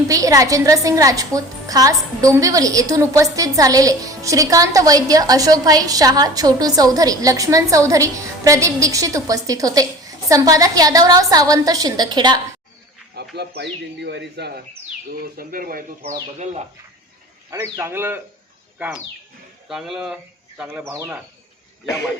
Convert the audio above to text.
शिंपी, राजेंद्र सिंग राजपूत, खास डोंबिवली येथून उपस्थित झालेले श्रीकांत वैद्य, अशोकभाई शहा, छोटू चौधरी, लक्ष्मण चौधरी, प्रदीप दीक्षित उपस्थित होते. संपादक यादवराव सावंत, शिंदखेडा. आपला पायी दिंडीवारीचा जो संदर्भ आहे तो थोडा बदलला आणि एक चांगलं काम, चांगल्या भावना या.